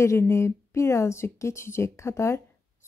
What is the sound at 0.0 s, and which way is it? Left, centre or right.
Speech, left.